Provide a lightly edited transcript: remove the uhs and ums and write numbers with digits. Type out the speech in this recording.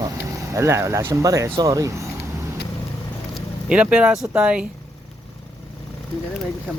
Wala siyang bare, sorry. Ilang piraso, tay? Hindi na, may isang.